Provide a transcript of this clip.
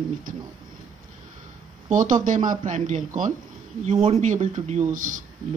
Methanol. Both of them are primary alcohol. You won't be able to use.